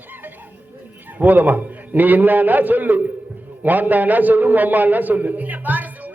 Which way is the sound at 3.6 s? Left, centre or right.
Right.